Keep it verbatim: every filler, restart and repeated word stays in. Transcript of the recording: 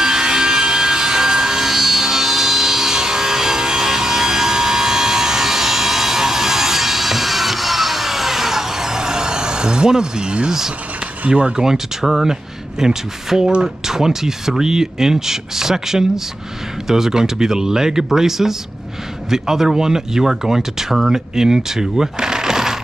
One of these you are going to turn into four twenty-three inch sections. Those are going to be the leg braces. The other one you are going to turn into